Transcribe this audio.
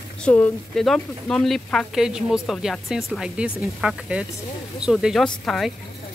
So they don't normally package most of their things like this in packets. So they just tie.